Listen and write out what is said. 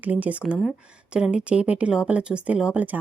Clean చేసుకుందాము. చూడండి, చేయి పెట్టి లోపల చూస్తే లోపల.